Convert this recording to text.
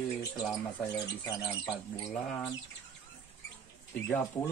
Selama saya di sana 4 bulan, 30.